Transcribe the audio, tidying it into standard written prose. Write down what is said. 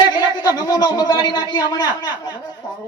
એક નથી તો નમૂનો બગાડી નાખી હમણાં.